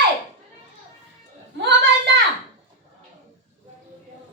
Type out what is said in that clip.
Mobile ला.